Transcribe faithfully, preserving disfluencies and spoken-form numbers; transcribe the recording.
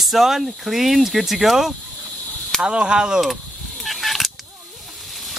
On, cleaned, good to go. Halo halo.